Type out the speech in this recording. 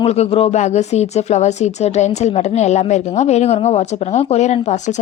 உங்களுக்கு grow bag, seeds, flower seeds, drain cell மட்டும் எல்லாமே இருக்குங்க. வேணுங்கிறவங்க வாட்ஸ்அப் பண்ணுங்க. Courier and parcel.